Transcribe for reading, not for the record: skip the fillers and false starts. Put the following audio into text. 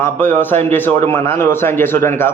మా అబ్బాయి వ్యవసాయం చేసేవాడు, మా నాన్న వ్యవసాయం చేసేవాడు అని.